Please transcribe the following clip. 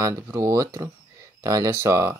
Lado pro outro. Então, olha só.